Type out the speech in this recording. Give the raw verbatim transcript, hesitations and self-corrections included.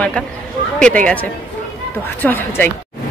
মার্কা পেতে গেছে। তো চলো যাই।